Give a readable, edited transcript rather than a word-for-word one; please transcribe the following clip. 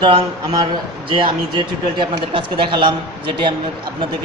সুতরাং আমি যে টিউটোরিয়ালটি আপনাদের কাছে দেখালাম, যেটি আমি আপনাদেরকে।